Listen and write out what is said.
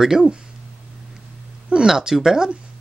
We go. Not too bad.